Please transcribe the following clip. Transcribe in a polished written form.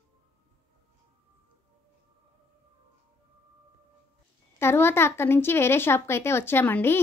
తరువాత అక్కడి నుంచి వేరే షాప్కి అయితే వచ్చామండి.